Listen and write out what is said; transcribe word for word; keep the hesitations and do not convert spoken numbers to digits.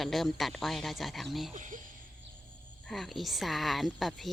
เริ่มตัดอ้อยแล้วจ้ะทางนี้ ภาคอีสานประเพ